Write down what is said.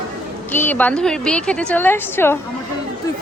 কি বান্ধবীর বিয়ে খেতে চলে আসছো?